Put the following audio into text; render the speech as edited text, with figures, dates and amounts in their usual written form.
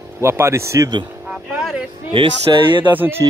O Aparecido. Aparecido. Esse aí é das antigas.